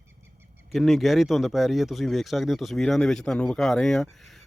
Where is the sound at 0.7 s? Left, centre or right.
Centre.